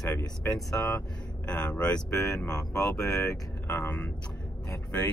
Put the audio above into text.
Octavia Spencer, Rose Byrne, Mark Wahlberg, that very